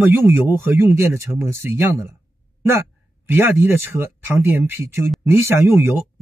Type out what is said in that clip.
那么用油和用电的成本是一样的了。那比亚迪的车唐 DMP 就你想用油。